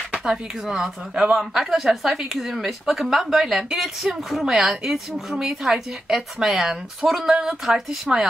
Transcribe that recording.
Sayfa 216. Devam. Arkadaşlar sayfa 225. Bakın ben böyle iletişim kurmayan, iletişim kurmayı tercih etmeyen, sorunlarını tartışmayan,